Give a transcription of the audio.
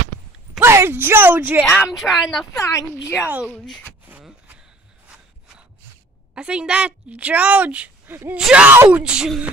Where's George? I'm trying to find George. I think that's George. George!